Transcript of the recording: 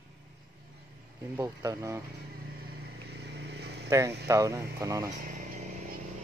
Ib npauj taws no teej taws na, qhov no na.